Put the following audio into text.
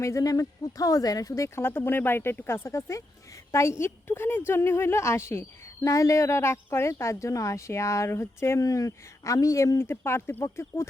এই জন্য আমি কোথাও যাই না, শুধু এই খালাতো বোনের বাড়িটা একটু কাছাকাছি, তাই একটুখানির জন্য হইলেও আসি, নাহলে ওরা রাগ করে, তার জন্য আসি। আর হচ্ছে আমি এমনিতে পারতে পক্ষে কোথাও।